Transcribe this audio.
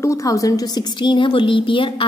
2016 है वो leap year.